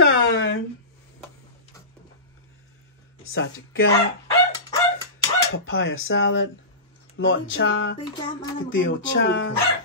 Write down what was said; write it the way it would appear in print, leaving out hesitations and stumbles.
Time. សាច់ចង្កា Papaya salad លក់ឆា គុយទាវឆា។